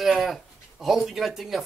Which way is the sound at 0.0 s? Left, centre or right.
Centre.